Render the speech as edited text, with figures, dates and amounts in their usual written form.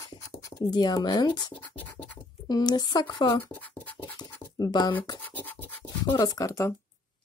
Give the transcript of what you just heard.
diament, sakwa, bank oraz karta.